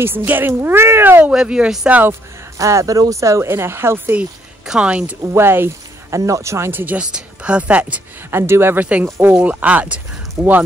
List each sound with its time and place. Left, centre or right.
0.0 s speech: right
1.3 s speech: centre
1.9 s speech: right
2.6 s speech: right
3.4 s speech: right
4.6 s speech: centre
5.3 s speech: right
6.0 s speech: right
6.7 s speech: right
7.0 s speech: centre
8.3 s speech: right
8.7 s speech: right